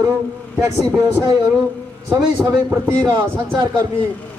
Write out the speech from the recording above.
Taxi व्यवसायीहरू सबैप्रति र सञ्चारकर्मी।